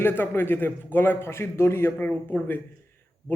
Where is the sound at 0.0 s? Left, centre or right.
Left.